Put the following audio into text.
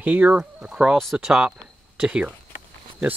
Here, across the top to here. This